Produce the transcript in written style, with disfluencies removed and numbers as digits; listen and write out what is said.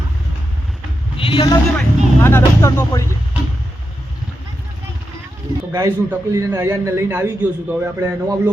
તીરી હલાવજે ભાઈ, આના દફતર નો પડી જાય. તો ગાઈઝ, હું ટકલીને અને અયાનને લઈને આવી ગયો છું. તો હવે આપણે નવા બ્લોગ.